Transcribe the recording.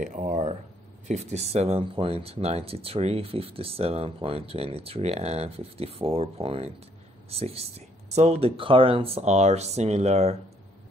Are 57.93, 57.23, and 54.60. So the currents are similar.